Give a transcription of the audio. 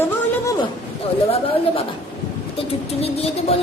ওলে বাবা, ওলে বাবা, ওলে বাবা, একটা চুটচুলি দিয়ে দেবো।